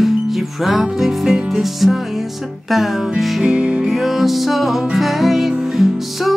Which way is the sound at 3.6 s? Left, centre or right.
Right.